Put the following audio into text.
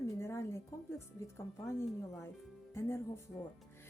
Мінеральний комплекс від компанії New Life Енергофлор.